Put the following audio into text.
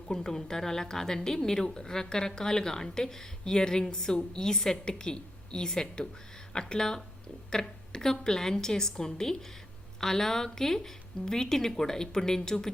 కొనుక్కుంటూ ఉంటారు. అలా కాదండి, మీరు రకరకాలుగా అంటే ఇయర్ రింగ్స్ ఈ సెట్కి ఈ సెట్ అట్లా కరెక్ట్గా ప్లాన్ చేసుకోండి. అలాగే వీటిని కూడా ఇప్పుడు నేను.